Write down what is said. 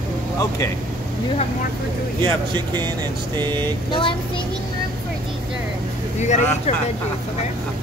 Okay. You have more food to eat. You have chicken and steak. No, I'm saving room for dessert. You gotta eat your veggies, okay?